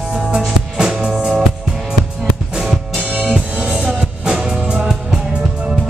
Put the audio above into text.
So fresh.